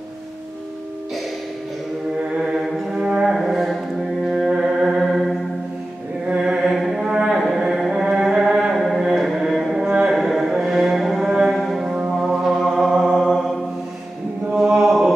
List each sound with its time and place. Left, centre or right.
2.3 s mantra: centre
3.3 s music: centre
6.2 s mantra: centre
6.7 s mantra: centre
7.3 s music: centre
8.7 s a sound: centre
9.0 s music: centre
9.4 s a sound: centre
10.1 s mantra: centre
11.5 s music: centre
14.5 s chant: centre